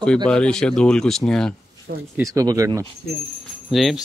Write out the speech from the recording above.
कोई बारिश या धूल कुछ नहीं है। किसको पकड़ना? जेम्स।